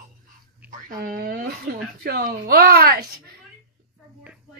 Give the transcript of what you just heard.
Oh, what?